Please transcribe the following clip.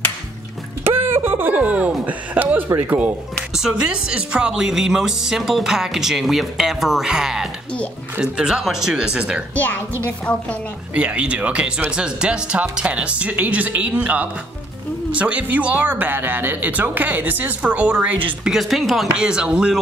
Boom! That was pretty cool. So this is probably the most simple packaging we have ever had. Yeah. There's not much to this, is there? Yeah, you just open it. Yeah, you do. Okay, so it says desktop tennis, ages 8 and up. So if you are bad at it, it's okay. This is for older ages because ping pong is a little